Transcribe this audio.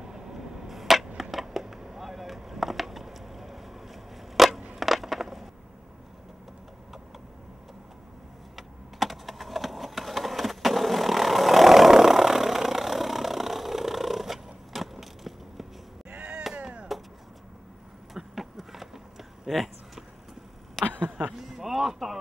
Yes.